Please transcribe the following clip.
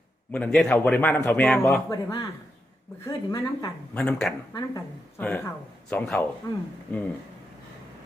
เมื่อนั้นยายเฒ่าบ่ได้มาน้ำเฒ่าแม่นบ่ บ่ได้มาเมื่อคืนนี่มาน้ำกัน มาน้ำกัน มาน้ำกันสองเท่า สองเฒ่า อืม อืม